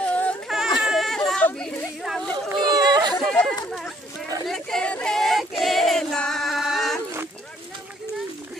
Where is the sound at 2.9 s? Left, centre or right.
Right.